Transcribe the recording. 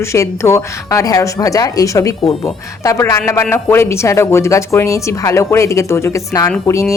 সেদ্ধ, ঢ্যাঁড়স ভাজা এইসবই করব। তারপর রান্না বান্না করে বিছানাটা গোছগাছ করে নিয়েছি ভালো করে। এদিকে তোজোকে স্নান করিয়ে নিয়ে।